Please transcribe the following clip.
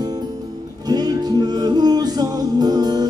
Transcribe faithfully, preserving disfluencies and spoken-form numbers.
Getmə uzaqlara.